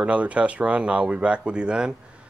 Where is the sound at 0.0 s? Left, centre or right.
Centre.